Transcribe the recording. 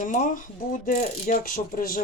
Зима буде, якщо приживе.